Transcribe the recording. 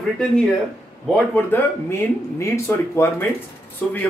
Written here what were the main needs or requirements. So we have